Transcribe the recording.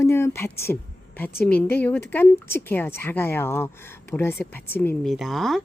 이거는 받침인데 이것도 깜찍해요. 작아요. 보라색 받침입니다.